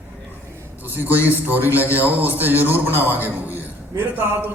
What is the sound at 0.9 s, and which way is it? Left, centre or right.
A man's voice, right.